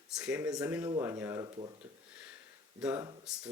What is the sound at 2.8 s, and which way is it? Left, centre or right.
Speech, centre.